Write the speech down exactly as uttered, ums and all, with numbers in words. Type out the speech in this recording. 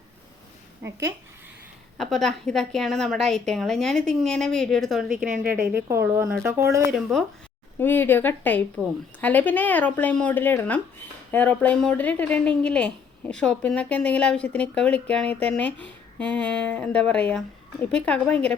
Okay, അപ്പോൾ ദാ ഇതൊക്കെയാണ് നമ്മുടെ ഐറ്റങ്ങൾ. ഞാനിതിങ്ങനെ വീഡിയോ എടുത്തുകൊണ്ടിരിക്കുന്നതിന്റെ ഇടയിൽ കോള് വന്നു കേട്ടോ. കോള് വരുമ്പോൾ വീഡിയോ കട്ടായി പോവും. അല്ലെ പിന്നെ എയറോപ്ലെയിൻ മോഡിലിടണം. എയറോപ്ലെയിൻ മോഡിൽ ഇട്ടിട്ടുണ്ടെങ്കിലേ ഷോപ്പിൽ നിന്നൊക്കെ എന്തെങ്കിലും ആവശ്യത്തിന് ഇക്ക വിളിക്കുകയാണെങ്കിൽ തന്നെ എന്താ പറയുക, ഇപ്പോൾ ഇക്കാക്ക് ഭയങ്കര.